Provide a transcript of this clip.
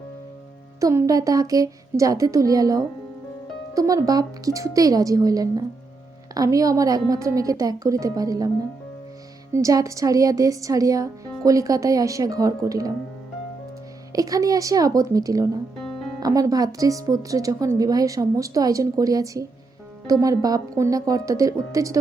তোমরা তাহাকে জাতে তুলিয়া লও। তোমার বাপ কিছুতেই রাজি হইলেন না। আমিও আমার একমাত্র মেয়েকে ত্যাগ করিতে পারিলাম না। জাত ছাড়িয়া দেশ ছাড়িয়া কলিকাতায় আসিয়া ঘর করিলাম। এখানে আসিয়া আপদ মিটিল না। আমার ভ্রাতৃপুত্র যখন বিবাহের সমস্ত আয়োজন করিয়াছি, তোমার বাপ কন্যাকর্তাদের উত্তেজিত।